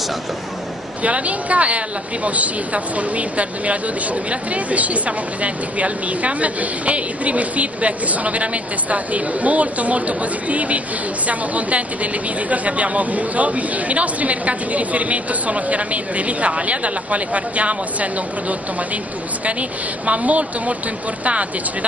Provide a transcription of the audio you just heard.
Viola Vinca è alla prima uscita Fall Winter 2012-2013, siamo presenti qui al MICAM e i primi feedback sono veramente stati molto molto positivi, siamo contenti delle visite che abbiamo avuto. I nostri mercati di riferimento sono chiaramente l'Italia, dalla quale partiamo essendo un prodotto made in Tuscany, ma molto molto importante, ce ne